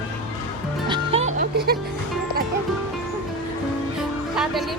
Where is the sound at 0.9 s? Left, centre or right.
Centre.